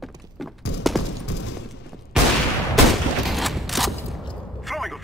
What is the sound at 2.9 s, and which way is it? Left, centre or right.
Fusillade, centre.